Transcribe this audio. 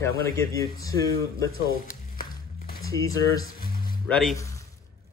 I'm gonna give you two little teasers. Ready?